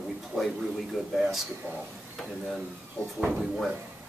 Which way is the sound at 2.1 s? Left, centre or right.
Centre.